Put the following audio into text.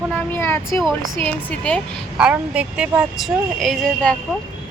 এখন আমি আছি ওল্ড সিএমসিতে, কারণ দেখতে পাচ্ছ এই যে দেখো।